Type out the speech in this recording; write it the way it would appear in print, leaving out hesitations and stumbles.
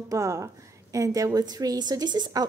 Bar, and there were three. So this is out.